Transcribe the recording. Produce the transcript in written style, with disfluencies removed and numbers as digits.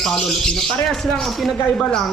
Palo Lutino. Parehas lang, ang pinagkaiba lang.